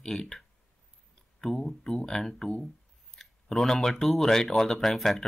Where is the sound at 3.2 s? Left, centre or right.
Centre.